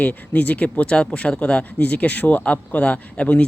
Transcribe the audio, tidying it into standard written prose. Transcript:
নিজেকে প্রচার প্রসার করা, নিজেকে শো আপ করা এবং।